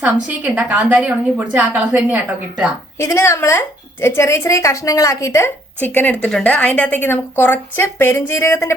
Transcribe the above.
സംശയിക്കണ്ട, കാന്താരി ഉണങ്ങി പൊടിച്ച ആ കളർ തന്നെയാട്ടോ കിട്ടുക. ഇതിന് നമ്മൾ ചെറിയ ചെറിയ കഷ്ണങ്ങളാക്കിയിട്ട് ചിക്കൻ എടുത്തിട്ടുണ്ട്. അതിന്റെ അകത്തേക്ക് നമുക്ക് കുറച്ച് പെരുംജീരകത്തിന്റെ